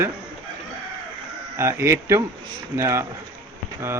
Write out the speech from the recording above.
ഏറ്റവും.